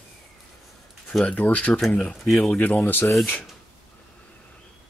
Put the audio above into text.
For that door stripping to be able to get on this edge.